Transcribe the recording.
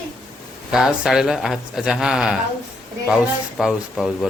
का आज शाळेला? अच्छा, हां, पाऊस पाऊस पाऊस.